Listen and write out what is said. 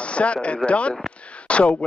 Set and done. So.